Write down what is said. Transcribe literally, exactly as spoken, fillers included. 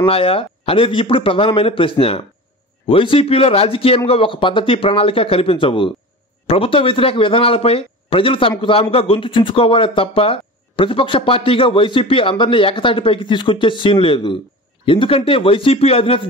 ఉన్నాయా అనేది ఇప్పుడు ప్రధానమైన ప్రశ్న. వైసీపీలో రాజకీయంగా ఒక పద్ధతి, ప్రణాళిక కనిపించవు. ప్రభుత్వ వ్యతిరేక విధానాలపై ప్రజలు తమకు తాముగా గొంతు చించుకోవాలే తప్ప ప్రతిపక్ష పార్టీగా వైసీపీ అందరినీ ఏకతాటిపైకి తీసుకొచ్చే సీన్ లేదు. ఎందుకంటే వైసీపీ అధినేత